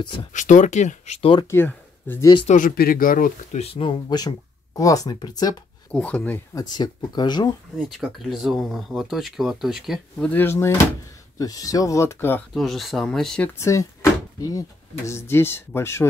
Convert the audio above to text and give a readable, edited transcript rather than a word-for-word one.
Шторки, шторки. Здесь тоже перегородка. То есть, ну, в общем, классный прицеп. Кухонный отсек покажу. Видите, как реализовано. Лоточки, лоточки выдвижные. То есть все в лотках. То же самое секции. И здесь большой.